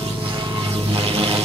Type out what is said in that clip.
(no speech)